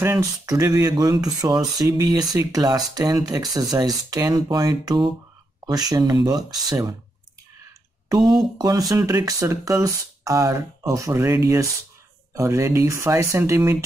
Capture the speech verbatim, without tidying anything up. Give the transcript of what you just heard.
Friends, today we are going to solve C B S E class tenth exercise ten point two question number seven. Two concentric circles are of radius or radii five centimeters.